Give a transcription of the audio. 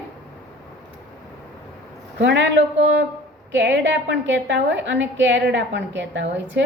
ઘણા લોકો કેરડા પણ કહેતા હોય અને કેરડા પણ કહેતા હોય છે.